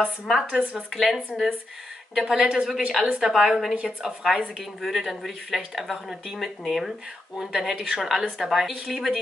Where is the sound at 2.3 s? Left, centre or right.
Centre.